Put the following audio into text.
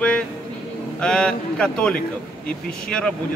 Католиков. И пещера будет.